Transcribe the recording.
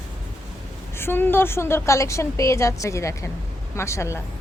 সুন্দর সুন্দর কালেকশন পেয়ে যাচ্ছে। যে দেখেন মাশাআল্লাহ।